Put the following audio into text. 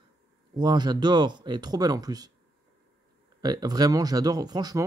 Waouh, j'adore. Elle est trop belle en plus. Vraiment, j'adore. Franchement.